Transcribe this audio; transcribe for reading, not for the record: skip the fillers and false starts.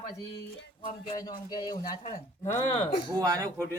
પછી આમ કહેવાય ને આમ કહેવાય એવું ના થાય ને. હા. ભુવાને ખોટું.